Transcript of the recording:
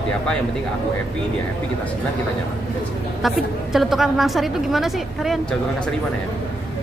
Apa yang penting aku happy, dia happy, kita senang, kita nyaman. Tapi celetukan kasar itu gimana sih, Karian? Celetukan kasar gimana ya?